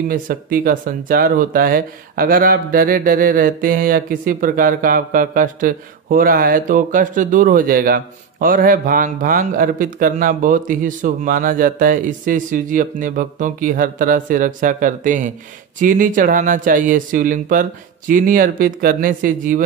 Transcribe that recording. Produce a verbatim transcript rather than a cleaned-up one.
में शक्ति का संचार होता है। अगर आप डरे डरे रहते हैं या किसी प्रकार का आपका कष्ट हो रहा है तो वो कष्ट दूर हो जाएगा। और है भांग। भांग अर्पित करना बहुत ही शुभ माना जाता है। इससे शिवजी अपने भक्तों की हर तरह से रक्षा करते हैं। चीनी चढ़ाना चाहिए शिवलिंग पर। चीनी अर्पित करने से जीवन।